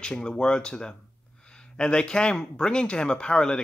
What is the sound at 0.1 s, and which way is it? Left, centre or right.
Speech, centre.